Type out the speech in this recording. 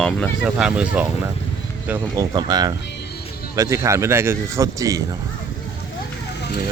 อมนะเสื้อผ้ามือสองนะเครื่องสำอาง และที่ขาดไม่ได้ก็คือข้าวจี่เนาะ นี่